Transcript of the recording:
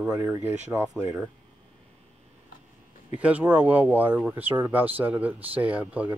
Run irrigation off later. Because we're on well water, we're concerned about sediment and sand plugging